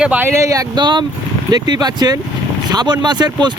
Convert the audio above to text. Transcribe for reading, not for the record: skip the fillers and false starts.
বাইরেই একদম দেখতেই পাচ্ছেন শ্রাবণ মাসের।